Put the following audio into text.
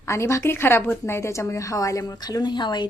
आणि भाकरी खराब होत नाही. त्याच्यामध्ये हवा आल्यामुळे खालूनही हवा येते.